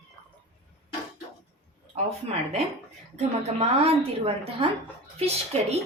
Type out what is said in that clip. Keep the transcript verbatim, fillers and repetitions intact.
Of ಮಾಡಿದೆ. ಘಮ ಘಮ ಅಂತಿರುವಂತಹ ಫಿಶ್ ಕರಿ.